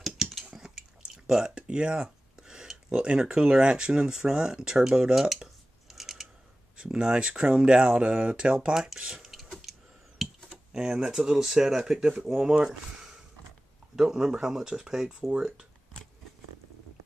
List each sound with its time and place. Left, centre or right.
0.0 s a sound: centre
0.6 s speech: centre
5.9 s scissors: centre
6.8 s speech: centre
9.2 s printer: centre
10.7 s speech: centre
13.9 s speech: centre